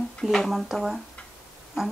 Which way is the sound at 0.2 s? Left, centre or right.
Centre.